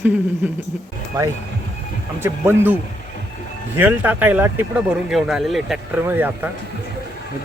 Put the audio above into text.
बाई, आमचे बंधू हेल टाकायला टिपडं भरून घेऊन आलेले ट्रॅक्टरमध्ये आता.